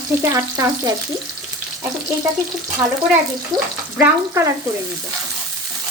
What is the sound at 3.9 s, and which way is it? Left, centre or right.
Speech, centre.